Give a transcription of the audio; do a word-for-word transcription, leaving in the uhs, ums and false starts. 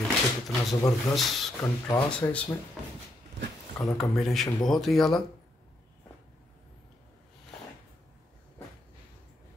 देखिए कितना ज़बरदस्त कंट्रास्ट है इसमें, कलर कॉम्बिनेशन बहुत ही आला।